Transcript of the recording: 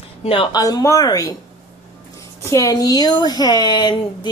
Now, Almari, can you hand